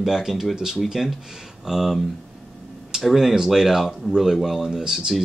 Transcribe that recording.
Back into it this weekend. Everything is laid out really well in this. It's easy.